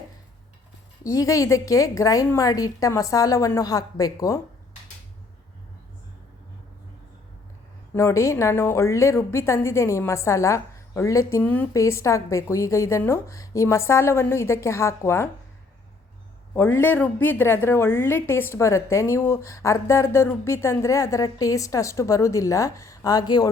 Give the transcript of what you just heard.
ಈಗ ಇದಕ್ಕೆ ಗ್ರೈಂಡ್ ಮಾಡಿ ಇಟ್ಟ ಮಸಾಲವನ್ನು ಹಾಕಬೇಕು. ನೋಡಿ, ನಾನು ಒಳ್ಳೆ ರುಬ್ಬಿ ತಂದಿದ್ದೇನೆ ಈ ಮಸಾಲ, ಒಳ್ಳೆ ತಿನ್ ಪೇಸ್ಟ್ ಆಗಬೇಕು. ಈಗ ಇದನ್ನು ಈ ಮಸಾಲವನ್ನು ಇದಕ್ಕೆ ಹಾಕುವ. ಒಳ್ಳೆ ರುಬ್ಬಿದರೆ ಅದರ ಒಳ್ಳೆ ಟೇಸ್ಟ್ ಬರುತ್ತೆ. ನೀವು ಅರ್ಧ ಅರ್ಧ ರುಬ್ಬಿ ತಂದರೆ ಅದರ ಟೇಸ್ಟ್ ಅಷ್ಟು ಬರುವುದಿಲ್ಲ. ಹಾಗೆ.